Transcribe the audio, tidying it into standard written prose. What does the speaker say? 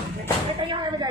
Ay, kanya kami.